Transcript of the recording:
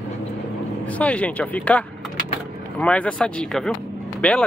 Isso aí, gente, ó, fica mais essa dica, viu? Bela